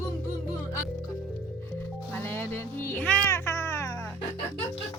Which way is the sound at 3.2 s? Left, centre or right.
Left.